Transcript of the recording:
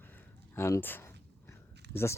And just.